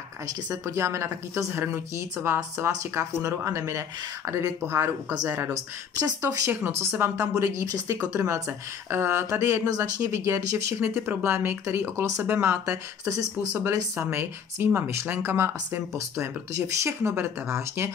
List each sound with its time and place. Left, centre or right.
0.5 s speech: right
5.5 s speech: right
6.5 s speech: right